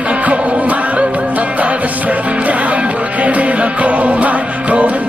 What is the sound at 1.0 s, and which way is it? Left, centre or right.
Music, right.